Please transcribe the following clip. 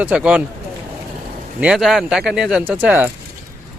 চাচা কন, নিয়ে যান, টাকা নিয়ে যান চাচা।